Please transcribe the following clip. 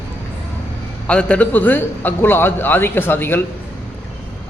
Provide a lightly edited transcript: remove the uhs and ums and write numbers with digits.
அதை தடுப்பது அங்குள்ள ஆதிக்க சாதிகள்.